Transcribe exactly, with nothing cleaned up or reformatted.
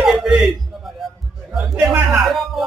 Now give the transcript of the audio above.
Não tem mais nada.